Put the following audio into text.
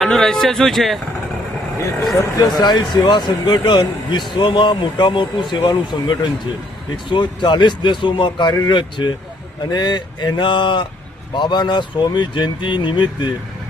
આનું રહસ્ય શું છે? સત્ય સાઈ સેવા સંગઠન વિશ્વમાં મોટા મોટું સેવાનું સંગઠન છે. 140 દેશોમાં કાર્યરત છે અને એના બાબાના 100મી જયંતિ નિમિત્તે.